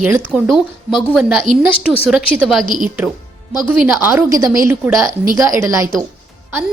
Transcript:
ಎಳೆದುಕೊಂಡು ಮಗುವನ್ನ ಇನ್ನಷ್ಟು ಸುರಕ್ಷಿತವಾಗಿ ಇಟ್ರು. ಮಗುವಿನ ಆರೋಗ್ಯದ ಮೇಲೂ ಕೂಡ ನಿಗಾ ಇಡಲಾಯಿತು.